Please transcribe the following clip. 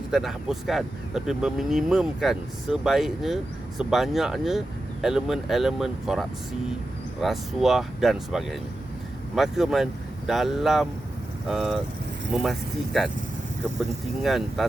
Kita nak hapuskan, tapi meminimumkan sebaiknya, sebanyaknya elemen-elemen korupsi, rasuah dan sebagainya. Maka man, dalam memastikan kepentingan.